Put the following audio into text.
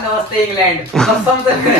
नमस्ते इंग्लैंड, कसम से।